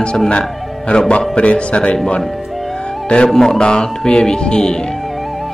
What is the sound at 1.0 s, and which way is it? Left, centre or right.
Speech, left.